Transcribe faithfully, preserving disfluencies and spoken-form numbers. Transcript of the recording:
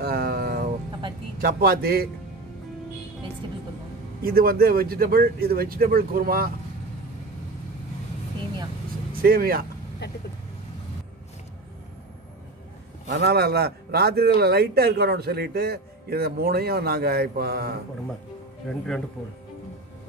Chapati. Chapati. Vegetable kurma. இது வந்து vegetable, இது வெஜிடபிள் குருமா. சேமியா. சேமியா. அதனால் ராத்திரியில் லைட்டாக இருக்கணும்னு சொல்லிட்டு இதை மூணையும் நாங்கள் இப்போ ரெண்டு ரெண்டு போடு.